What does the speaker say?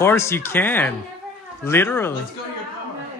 Course you can. Literally. Let's go to your car.